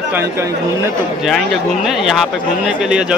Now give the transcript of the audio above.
कहीं कहीं घूमने तो जाएंगे घूमने। यहाँ पे घूमने के लिए।